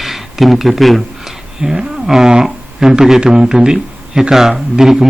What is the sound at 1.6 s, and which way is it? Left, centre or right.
Speech, centre.